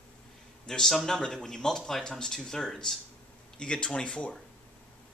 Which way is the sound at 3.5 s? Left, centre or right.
Left.